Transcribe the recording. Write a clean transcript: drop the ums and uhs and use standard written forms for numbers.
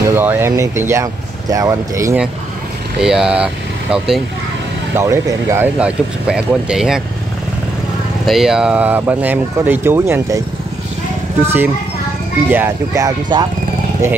Được rồi, em Niên Tiền Giang chào anh chị nha. Thì đầu tiên đầu clip em gửi lời chúc sức khỏe của anh chị ha. Thì bên em có đi chuối nha anh chị, chú sim, chú già, chú cao, chú sáp. Thì